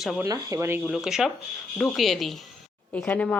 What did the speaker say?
না, এবার এগুলোকে সব ঢুকিয়ে দিই। এখানে মা।